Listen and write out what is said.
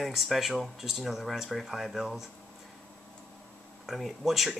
Anything special, just, you know, the Raspberry Pi build. I mean, once you're